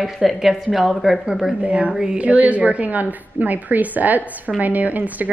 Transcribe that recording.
That gets me Olive Garden for my birthday every year. Julia's working on my presets for my new Instagram.